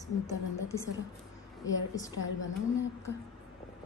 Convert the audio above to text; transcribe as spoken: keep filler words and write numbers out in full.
ترندا سرا hair style बनाऊँ मैं आपका।